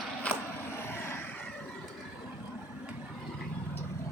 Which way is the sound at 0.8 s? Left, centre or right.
Left.